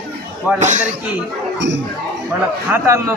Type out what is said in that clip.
వాళ్ళందరికీ వాళ్ళ ఖాతాల్లో.